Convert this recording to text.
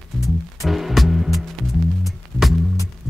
(no speech)